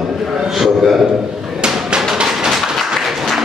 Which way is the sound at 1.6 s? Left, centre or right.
Right.